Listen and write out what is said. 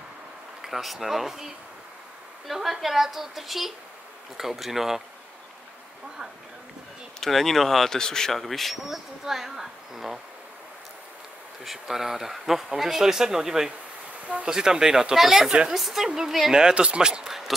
Krásné, no. Obří noha, která to trčí. Jaká obří noha. Noha, která to trčí. To není noha, to je sušák, víš? Ale to je noha. No. Takže paráda. No a můžeme si tady sednout, dívej. To si tam dej na to, prosím tě. Mi se tak blbě. Ne, to máš, to.